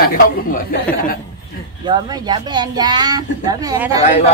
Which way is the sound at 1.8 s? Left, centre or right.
Centre.